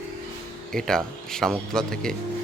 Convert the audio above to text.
এটা শামুকতলা থেকে।